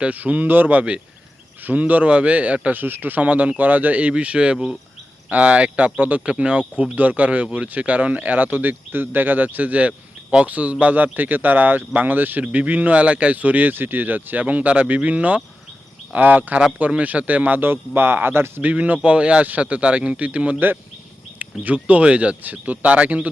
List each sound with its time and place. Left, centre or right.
0.0 s speech: right
2.7 s speech: right
17.6 s speech: right
18.6 s speech: right